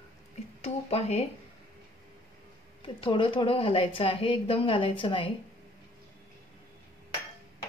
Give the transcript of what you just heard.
तूप आहे ते थोडं थोडं घालायचं आहे, एकदम घालायचं नाही.